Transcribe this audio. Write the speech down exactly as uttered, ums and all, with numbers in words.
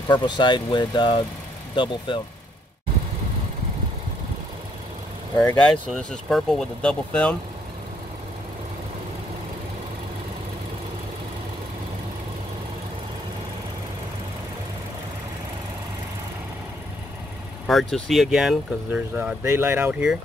Purple side with uh, double film. Alright guys, so this is purple with the double film. Hard to see again because there's uh, daylight out here.